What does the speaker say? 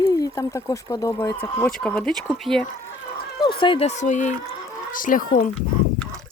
Їй там також подобається. Квочка водичку п'є. Ну, все йде своїм шляхом.